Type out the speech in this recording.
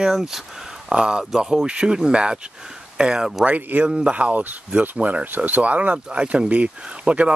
The whole shooting match, and right in the house this winter. So I don't have to, I can be looking out.